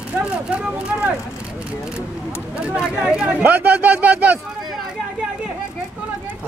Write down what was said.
बस बस बस बस बस।